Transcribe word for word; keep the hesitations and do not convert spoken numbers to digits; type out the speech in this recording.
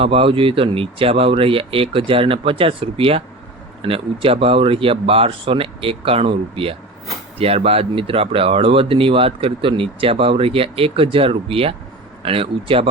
ભાવ જોઈએ તો નીચા ભાવ રહ્યા એક હજાર ને પચાસ રૂપિયા અને ઊંચા ભાવ રહ્યા બારસો ને એકાણું રૂપિયા. ત્યારબાદ મિત્રો, આપણે હળવદની વાત કરીએ તો નીચા ભાવ રહ્યા એક હજાર રૂપિયા અને ઊંચા.